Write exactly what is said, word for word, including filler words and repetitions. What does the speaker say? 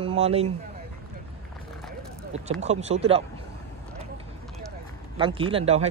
Morning một chấm không số tự động, đăng ký lần đầu.